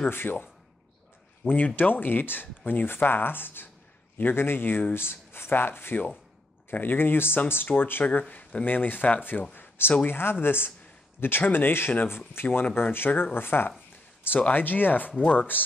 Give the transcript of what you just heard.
Fuel. When you don't eat, when you fast, you're going to use fat fuel. Okay? You're going to use some stored sugar, but mainly fat fuel. So we have this determination of if you want to burn sugar or fat. So IGF works.